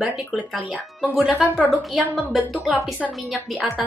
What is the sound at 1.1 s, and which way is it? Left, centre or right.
A woman's voice, centre.